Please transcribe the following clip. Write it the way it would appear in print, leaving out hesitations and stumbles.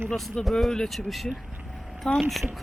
Burası da böyle çıkışı. Tam şu.